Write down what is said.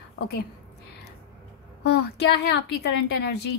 Okay, क्या है आपकी करंट एनर्जी?